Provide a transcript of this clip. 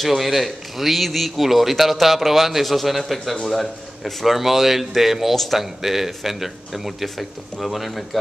Mire, ridículo. Ahorita lo estaba probando y eso suena espectacular. El floor model de Mustang, de Fender, de multiefecto, nuevo en el mercado.